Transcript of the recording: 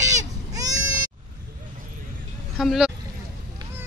हम लोग।